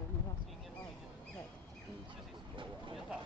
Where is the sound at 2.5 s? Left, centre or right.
Right.